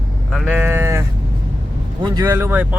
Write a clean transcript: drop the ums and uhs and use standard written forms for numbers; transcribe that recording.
અને કુંજવેલુમાં.